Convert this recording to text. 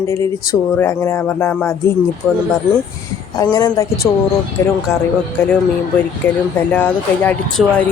ചോറ് അങ്ങനെ പറഞ്ഞാൽ മതി ഇനിയിപ്പോൾ എന്നും പറഞ്ഞ് അങ്ങനെ എന്താക്കി ചോറ് വെക്കലും കറി വെക്കലും മീൻ പൊരിക്കലും എല്ലാതും കഴിഞ്ഞ് അടിച്ചു വാരി.